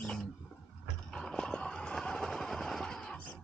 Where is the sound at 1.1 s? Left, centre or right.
Centre.